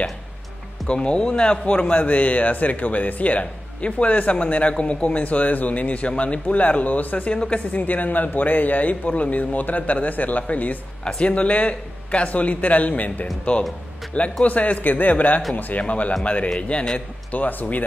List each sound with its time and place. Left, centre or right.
0.8 s speech: left
7.3 s a woman's voice: left
7.7 s speech: left
15.8 s speech: left
17.3 s speech: left